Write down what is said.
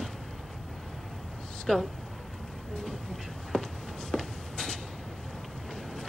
Skål.